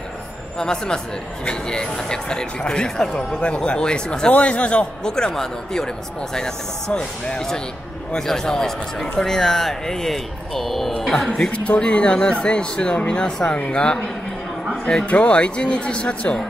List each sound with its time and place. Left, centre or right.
0.6 s speech: centre
4.3 s speech: left
5.1 s speech: centre
11.5 s speech: left
15.0 s speech: left